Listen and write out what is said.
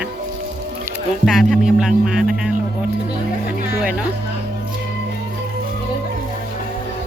หลวงตาท่านกำลังมานะคะ เราก็ถืออันนี้ด้วยเนาะ